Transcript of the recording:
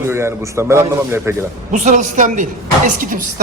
Yani bu sistem. Ben anlamam LPG'den. Bu sıralı sistem değil. Eski tip sistem.